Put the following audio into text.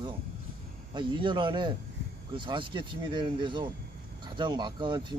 한 2년 안에 그 40개 팀이 되는 데서 가장 막강한 팀.